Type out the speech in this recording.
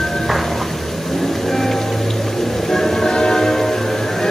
(no speech)